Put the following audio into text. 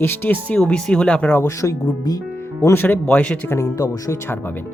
ST SC OBC হলে আপনারা অবশ্যই গ্রুপ বি অনুসারে বয়সের সেখানে কিন্তু অবশ্যই ছাড় পাবেন।